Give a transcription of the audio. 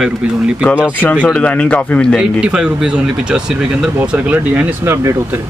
Rupees only. Colour option और designing काफी मिल जाएंगी। 85 रुपीज ओनली, 85 रुपए के अंदर बहुत सारे कलर डिजाइन इसमें अपडेट होते रहते।